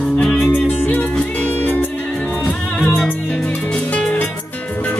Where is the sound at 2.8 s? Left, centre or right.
Left.